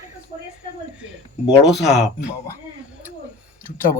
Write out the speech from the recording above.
বড় সাপ। বাবা, চুপচাপ।